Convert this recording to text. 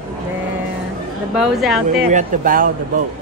There, the boat's out there. We're at the bow of the boat.